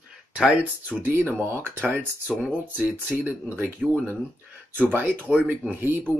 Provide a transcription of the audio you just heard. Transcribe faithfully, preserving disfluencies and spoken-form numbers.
teils zu Dänemark, teils zur Nordsee zählenden Regionen zu weiträumigen Hebungen.